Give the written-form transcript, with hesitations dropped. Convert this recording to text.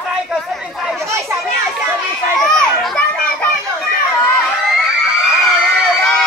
再一个，顺便再一个，对，小朋友下来，再一个大人，小朋友下来。